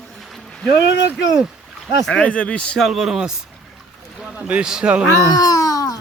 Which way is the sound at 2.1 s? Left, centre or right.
Centre.